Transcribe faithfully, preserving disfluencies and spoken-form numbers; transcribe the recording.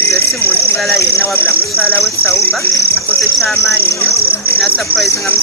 Nze si muntu mulala yenna wabula mukyala we Sauba akoze kyamaanyi nnyo n'asurprisinga.